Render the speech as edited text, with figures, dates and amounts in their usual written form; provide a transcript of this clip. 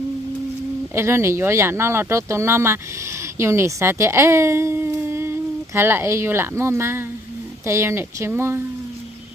Ê luôn này vô nhà nó là cho tụi nó mà yêu này sao thì ê khá lại yêu lạ mua mà thì yêu này chỉ mua.